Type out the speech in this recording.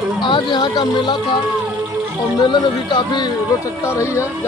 आज यहाँ का मेला था और मेले में भी काफ़ी रोचकता रही है।